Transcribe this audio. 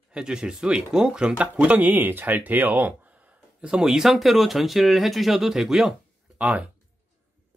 해주실 수 있고, 그럼 딱 고정이 잘 돼요. 그래서 뭐 이 상태로 전시를 해주셔도 되고요.